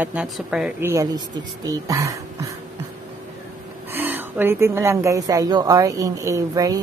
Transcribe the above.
But not super realistic state. Ulitin mo lang, guys, you are in a very